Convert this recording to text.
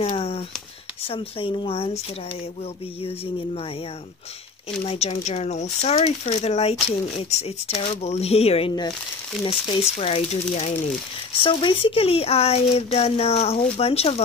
Some plain ones that I will be using in my junk journal. Sorry for the lighting, it's terrible here in the space where I do the ironing. So basically I've done a whole bunch of